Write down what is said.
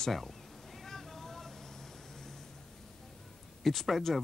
Cell. It spreads over